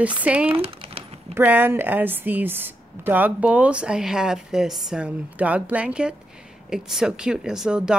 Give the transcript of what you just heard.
The same brand as these dog bowls, I have this dog blanket. It's so cute. This little dog.